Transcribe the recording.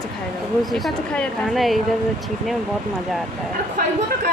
तो खाना इधर उधर छीटने में बहुत मज़ा आता है।